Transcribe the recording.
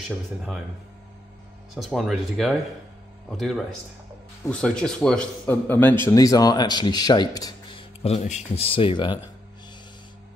Everything home. So that's one ready to go. I'll do the rest. Also, just worth a mention, these are actually shaped. I don't know if you can see that.